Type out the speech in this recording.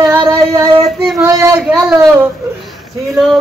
হারাইয়া এতিম হয়ে গেল, ছিল।